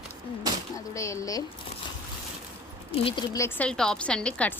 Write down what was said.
అది కూడా ఎల్లే. ఇవి XXXL tops అండి, కట్.